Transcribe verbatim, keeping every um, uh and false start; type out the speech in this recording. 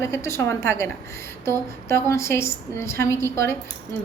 ক্ষেত্রে সমান থাকে না। তো তখন সেই স্বামী কী করে?